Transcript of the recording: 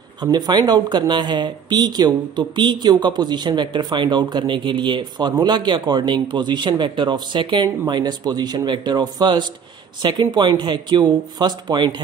हमने find out करना है PQ, तो PQ का position vector find out करने के लिए formula के according position vector of second minus position vector of first. Second point है Q, first point है।